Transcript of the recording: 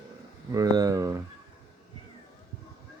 Burada var.